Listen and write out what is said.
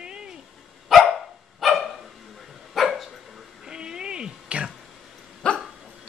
Get him.